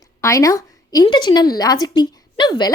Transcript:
అయినా ఇంత చిన్న లాజిక్ని నువ్వెలా